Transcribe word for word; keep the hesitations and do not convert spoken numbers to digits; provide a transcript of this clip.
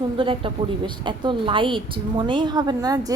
সুন্দর একটা পরিবেশ, এত লাইট, মনেই হবে না যে।